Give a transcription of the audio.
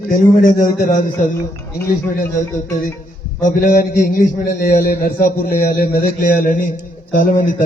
Telugu medium చదివితే రాదు చదువు, ఇంగ్లీష్ మీడియం చదివితే వస్తుంది. మా పిల్లగానికి ఇంగ్లీష్ మీడియం వేయాలి, నర్సాపూర్లో వేయాలి, మెదక్ వేయాలని చాలా మంది.